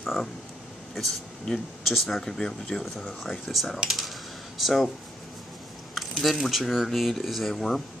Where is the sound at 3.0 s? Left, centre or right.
Centre.